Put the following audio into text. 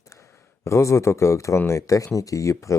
Розвиток електронної техніки, її.